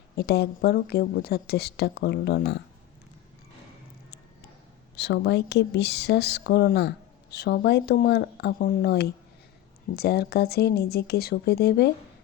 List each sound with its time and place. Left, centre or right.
0.2 s speech: left
4.9 s speech: left